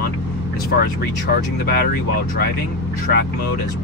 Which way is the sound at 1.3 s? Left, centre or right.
Left.